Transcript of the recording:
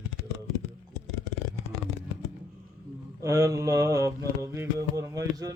আল্লাহ, আপনার হাবিবে ফরমাইছইন,